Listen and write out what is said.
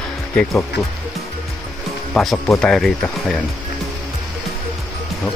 Keikoku. Pasok po tayo rito. Ayan.